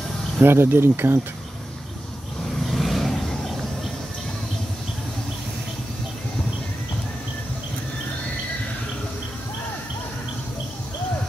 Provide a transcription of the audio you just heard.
Verdadeiro encanto.